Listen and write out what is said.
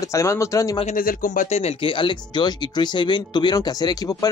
Además mostraron imágenes del combate en el que Alex, Josh y Chris Sabin tuvieron que hacer equipo para